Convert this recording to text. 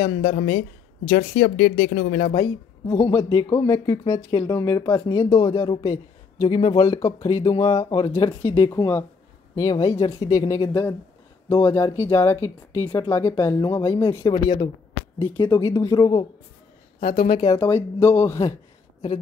अंदर हमें Jersey update देखने को मिला। भाई वो मत देखो, मैं क्विक मैच खेल रहा हूँ, मेरे पास नहीं है 2000 रुपये जो कि मैं वर्ल्ड कप खरीदूंगा और जर्सी देखूंगा। नहीं है भाई जर्सी देखने के 2000 की जारा की टी शर्ट ला के पहन लूँगा भाई मैं, इससे बढ़िया तो दिखे तो की दूसरों को। हाँ तो मैं कह रहा था भाई दो अरे।